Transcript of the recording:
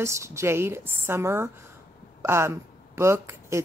Jade Summer book.